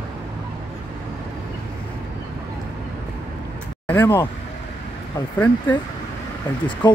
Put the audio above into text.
Tenemos al frente el Discovery.